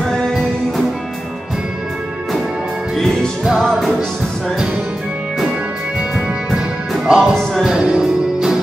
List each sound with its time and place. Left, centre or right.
0.0 s music: centre
3.6 s music: centre
6.1 s music: centre